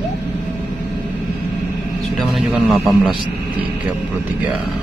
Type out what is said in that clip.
Sudah menunjukkan 18.33.